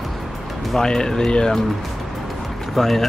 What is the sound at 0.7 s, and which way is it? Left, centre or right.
Speech, left.